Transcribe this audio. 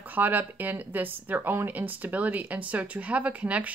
Caught up in this, their own instability. And so to have a connection